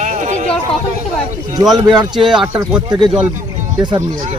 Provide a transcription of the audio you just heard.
জল কখন থেকে বাড়ছে? জল বেরোচ্ছে 8টার পর থেকে, জল প্রেসার নিয়েছে।